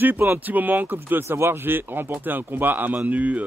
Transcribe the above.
Pendant un petit moment, comme tu dois le savoir, j'ai remporté un combat à main nue.